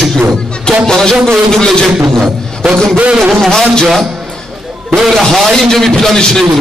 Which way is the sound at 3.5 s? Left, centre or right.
Centre.